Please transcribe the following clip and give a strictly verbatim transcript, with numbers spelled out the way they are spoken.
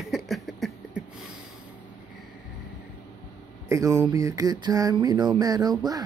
It's gonna be a good time, no matter what.